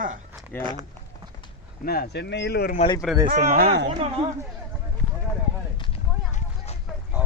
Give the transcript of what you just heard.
ஏன் என்ன சென்னையில் ஒரு மலை பிரதேசமா?